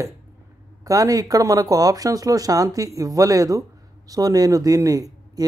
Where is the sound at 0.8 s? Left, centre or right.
Right.